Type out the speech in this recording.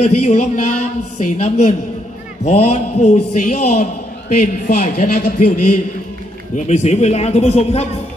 ที่อยู่ล่องน้ำสีน้ำเงิน พรปู่ศรีอ่อนเป็นฝ่ายชนะครับเที่ยวนี้ เพื่อไม่เสียเวลาท่านผู้ชมครับ